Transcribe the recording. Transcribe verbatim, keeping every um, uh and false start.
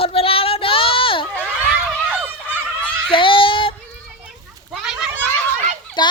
มดเวลาแล้วเด้อ สิบ